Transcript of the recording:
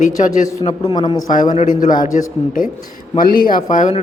Recharge చేస్తున్నప్పుడు మనము 500 ఇందులో యాడ్ చేసుకుంటే మళ్ళీ ఆ 500.